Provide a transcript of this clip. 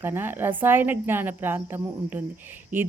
రసాయన జ్ఞాన ప్రాంతము ఉంటుంది. ఈ.